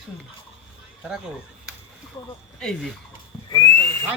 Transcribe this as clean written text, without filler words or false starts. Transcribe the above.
এই যে।